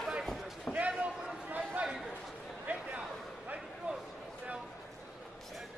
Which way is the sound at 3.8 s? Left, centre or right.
Right.